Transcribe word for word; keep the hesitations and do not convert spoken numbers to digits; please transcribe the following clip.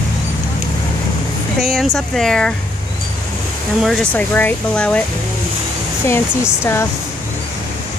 Band's up there, and we're just like right below it. Fancy stuff.